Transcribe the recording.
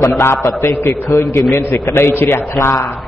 បណ្ដាប្រទេសគេឃើញគេមានសេចក្តីជ្រះថ្លា។